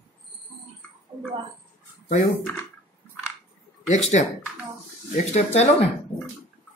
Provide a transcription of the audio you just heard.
કયું? એક સ્ટેપ, એક સ્ટેપ ચાલો ને.